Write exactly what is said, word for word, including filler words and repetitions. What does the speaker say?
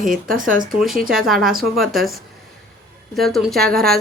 तसंच तुळशीच्या झाडासोबतच जर तुमच्या घरात.